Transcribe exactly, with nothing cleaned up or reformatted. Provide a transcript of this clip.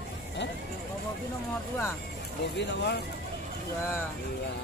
Hah? Bobby nomor dua. Bobby nomor dua. Dua.